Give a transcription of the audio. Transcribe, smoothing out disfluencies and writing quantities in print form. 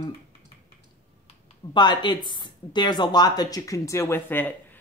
But there's a lot that you can do with it.